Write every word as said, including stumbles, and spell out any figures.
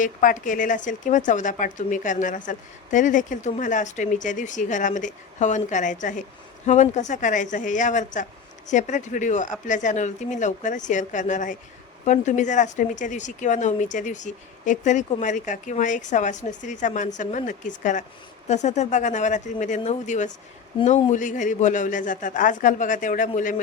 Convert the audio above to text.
एक पाठ केलेला असेल किंवा चौदा पाठ तुम्ही करणार असाल तरी देखील तुम्हाला अष्टमीच्या दिवशी घरामध्ये हवन करायचं आहे. हवन कसं करायचं आहे यावरचा सेपरेट व्हिडिओ आपल्या चॅनलवरती मी लवकरच शेअर करणार आहे. पण तुम्ही जर अष्टमीच्या दिवशी किंवा नवमीच्या दिवशी एकतरी कुमारिका किंवा एक सवाष्ण स्त्रीचा मानसन्मान नक्कीच करा. तसं तर बघा, नवरात्रीमध्ये नऊ दिवस नऊ मुली घरी बोलवल्या जातात. आजकाल बघा तेवढ्या मुले.